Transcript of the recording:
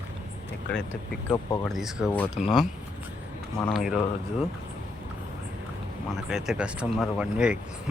ఇక్కడైతే పికప్ ఒకటి తీసుకుపోతున్నాం మనం ఈరోజు. మనకైతే customer one way.